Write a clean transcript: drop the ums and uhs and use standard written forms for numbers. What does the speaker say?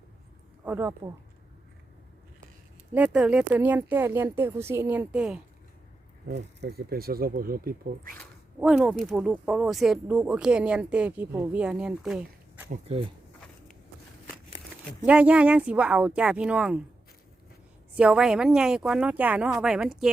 O dopo. Later, later, niente, niente, così niente. No, perché pensa dopo sono people. โอ้ย no people look Paolo said look okay, niente people via niente. Ok. ย่าย่ายังสิว่าเอาจ้าพี่น้องเสียวไว้ให้มันใหญ่ก่อนเนาะจ้าเนาะเอาไว้มันแก่